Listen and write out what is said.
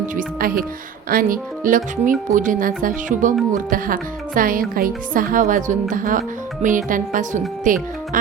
25 आहे आणि लक्ष्मीपूजनाचा शुभ मुहूर्त हा सायंकाळी 6 वाजून 10 मिनिटांपासून ते.